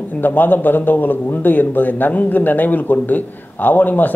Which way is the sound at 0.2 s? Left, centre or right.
Left.